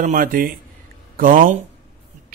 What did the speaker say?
માંથી ઘઉં.